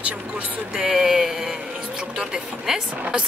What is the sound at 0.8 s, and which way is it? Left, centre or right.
Speech, centre.